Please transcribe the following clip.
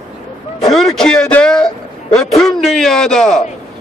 Türkiye'de ve tüm dünyada.